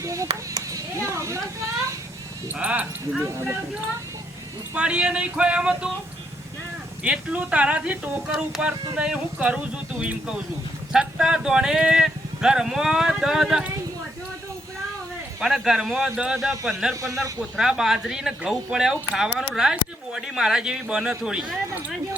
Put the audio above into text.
હા. ઉપાડીએ નહીં ખોય આમાં તું. એટલું તારાથી ટોકર ઉપાડતું નહીં, હું કરું છું તું એમ કહું છું. છતાં દોણે ઘરમાં 10 10, પણ ઘરમાં 10 10 15 15 કોથરા બાજરી ને ઘઉં પડ્યા, એવું ખાવાનું રાખ, બોડી મારા જેવી બને થોડી.